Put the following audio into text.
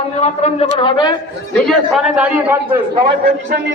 বন্দে মাতরম যখন হবে, নিজের স্থানে দাঁড়িয়ে থাকবে সবাই, পজিশন।